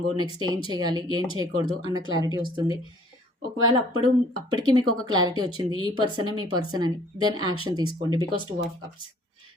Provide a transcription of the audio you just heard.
Next ఏం చేయాలి, ఏం చేయకూడదు అన్న క్లారిటీ వస్తుంది. ఒకవేళ అప్పటికి మీకు ఒక క్లారిటీ వచ్చింది, ఈ పర్సనే మీ పర్సన్ అని, then action తీసుకోండి. Because two of cups.